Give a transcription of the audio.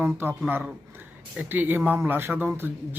আপনার একটি এই মামলা সাধারণত।